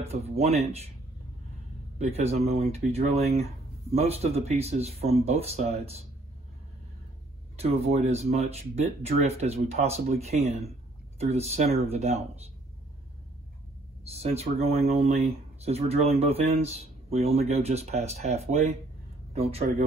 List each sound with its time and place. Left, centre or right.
0.0 s speech: right
2.0 s speech: right
7.5 s speech: right
14.0 s speech: right